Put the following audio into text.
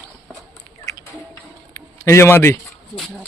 এই যে মাদি।